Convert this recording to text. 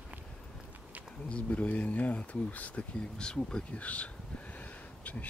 Zbrojenia, a tu jest taki jakby słupek jeszcze. Część.